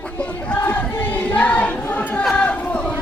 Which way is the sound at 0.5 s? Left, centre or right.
Left.